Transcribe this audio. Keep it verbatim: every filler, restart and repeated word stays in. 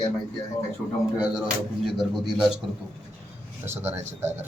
काय माहिती आहे? काही छोट्या मोठ्या आजारावर आपण जे घरगुती इलाज करतो, कसं करायचं, काय करायचं?